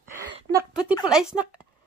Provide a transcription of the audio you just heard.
Nak, beautiful eyes, nak.